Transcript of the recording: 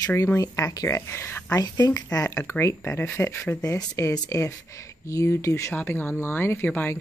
Extremely accurate. I think that a great benefit for this is if you do shopping online, if you're buying